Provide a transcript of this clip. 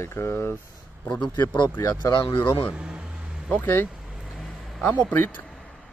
Că producție proprie a țăranului român. Ok. Am oprit.